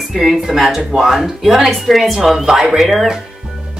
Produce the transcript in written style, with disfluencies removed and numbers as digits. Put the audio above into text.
Experienced the magic wand. You haven't experienced how a vibrator